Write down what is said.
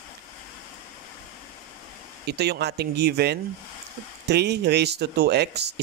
Ito yung ating given, 3 raised to 2x.